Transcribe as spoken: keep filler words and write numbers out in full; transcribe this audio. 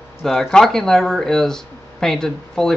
The cocking lever is painted fully.